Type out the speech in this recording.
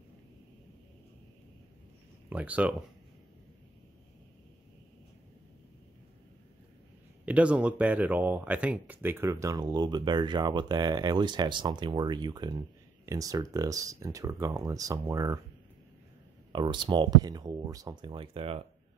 Like so. It doesn't look bad at all. I think they could have done a little bit better job with that. At least have something where you can insert this into her gauntlet somewhere. A small pinhole or something like that.